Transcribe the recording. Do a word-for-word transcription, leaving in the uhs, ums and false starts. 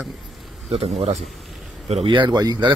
Yo tengo, gracias. Pero vi algo allí. Dale.